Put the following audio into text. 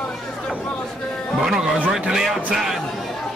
Bono goes right to the outside.